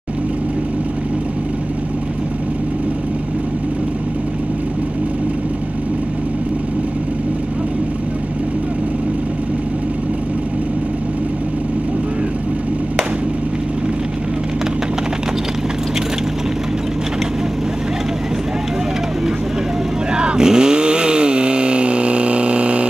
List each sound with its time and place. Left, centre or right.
20.1 s chainsaw: right